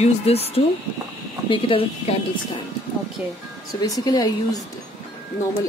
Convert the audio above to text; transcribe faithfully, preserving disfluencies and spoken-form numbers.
Use this to make it as a candle stand. Okay. So basically I used normal.